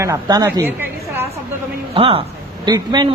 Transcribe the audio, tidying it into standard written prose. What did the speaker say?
આપતા નથી. ગેરકાયદેસર આ શબ્દ તમે use હા, ટ્રીટમેન્ટ.